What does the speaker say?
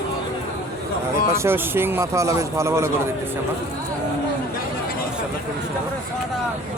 আর এপাশেও শিং মাথাওয়ালা বেশ ভালো ভালো করে দেখতেছি আমরা। মাশাআল্লাহ, খুবই সুন্দর।